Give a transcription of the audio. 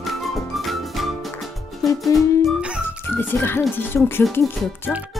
뿔뿔. 근데 제가 하는 짓이 좀 귀엽긴 귀엽죠?